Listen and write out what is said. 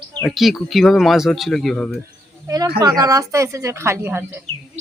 আর কিভাবে মাছ ধরছিল কিভাবে? এরকম পাকা রাস্তা এসেছে খালি হাতে।